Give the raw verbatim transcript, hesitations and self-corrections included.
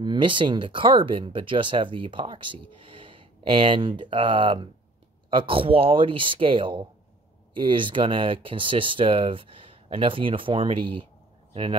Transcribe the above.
Missing the carbon, but just have the epoxy. And um, a quality scale is gonna consist of enough uniformity and enough